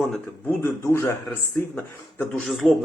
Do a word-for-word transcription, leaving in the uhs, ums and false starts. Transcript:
Буде дуже агресивна та дуже злобна.